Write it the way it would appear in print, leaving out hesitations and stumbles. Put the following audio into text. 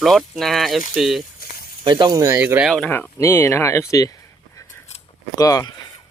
รถนะฮะ FC ไม่ต้องเหนื่อยอีกแล้วนะฮะนี่นะฮะ FC ก็